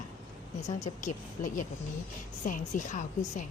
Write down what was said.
เนี่ยช่างจะเก็บละเอียดแบบนี้ แสงสีขาวคือแสง